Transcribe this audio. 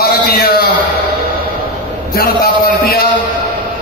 ಭಾರತೀಯ ಜನತಾ ಪಾರ್ಟಿಯ.